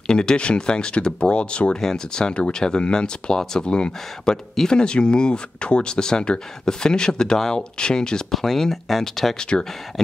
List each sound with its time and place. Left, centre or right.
0.0 s speech: centre
1.8 s speech: centre
8.3 s speech: centre
9.4 s speech: left